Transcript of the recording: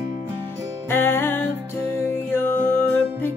After your